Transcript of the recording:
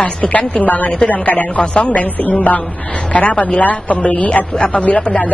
Pastikan timbangan itu dalam keadaan kosong dan seimbang. Karena apabila pembeli atau apabila pedagang